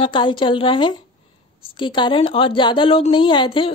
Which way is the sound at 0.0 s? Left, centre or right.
Centre.